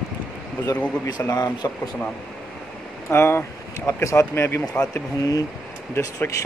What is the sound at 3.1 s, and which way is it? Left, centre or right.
Speech, left.